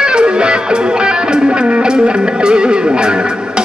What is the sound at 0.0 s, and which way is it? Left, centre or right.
Music, right.